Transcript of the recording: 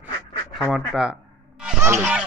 খামারটা ভালো।